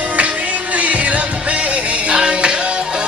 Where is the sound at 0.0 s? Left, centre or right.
Right.